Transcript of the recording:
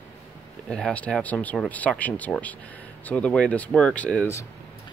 It has to have some sort of suction source. So the way this works is